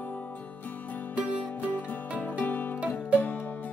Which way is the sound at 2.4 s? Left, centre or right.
Left.